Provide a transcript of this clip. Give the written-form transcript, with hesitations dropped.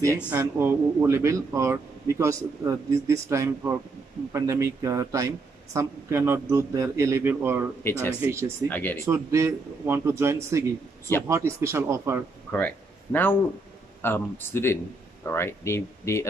And O level, or because this time for pandemic time, some cannot do their A level or HSC. HSC. I get it. So they want to join Cegii. So what special offer? Correct. Now, student, all right, they